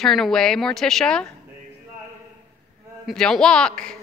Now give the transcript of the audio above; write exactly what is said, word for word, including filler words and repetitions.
Turn away, Morticia. Don't walk.